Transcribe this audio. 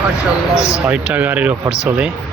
6টা গাড়ির অফার চলে।